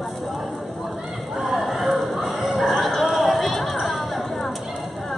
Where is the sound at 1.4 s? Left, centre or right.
Centre.